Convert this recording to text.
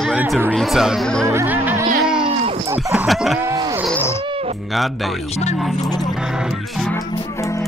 Went into retard mode. God damn. Holy shit.